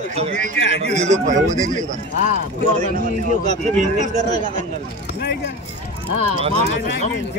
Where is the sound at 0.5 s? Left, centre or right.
Left.